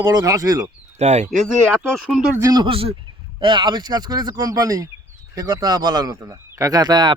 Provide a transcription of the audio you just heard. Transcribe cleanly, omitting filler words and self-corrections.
বড় ঘাস হইলো। তাই এই যে এত সুন্দর জিনিস আবিষ্কার করেছে কোম্পানি, সে কথা বলার মতো না। কাকা, তা।